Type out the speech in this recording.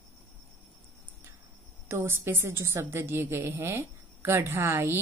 तो उस पे से जो शब्द दिए गए हैं, कढ़ाई।